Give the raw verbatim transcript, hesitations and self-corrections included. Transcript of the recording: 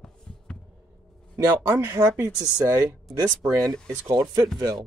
Now, I'm happy to say this brand is called FitVille.